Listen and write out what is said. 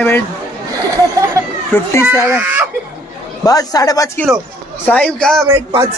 Wait 57, बस 5.5 kilo. Sahib का wait 5।